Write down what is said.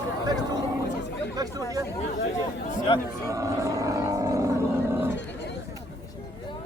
Next two here.